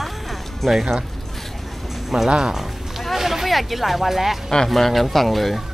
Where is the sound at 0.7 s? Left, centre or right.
Centre.